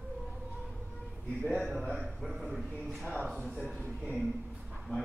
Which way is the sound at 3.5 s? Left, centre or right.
Centre.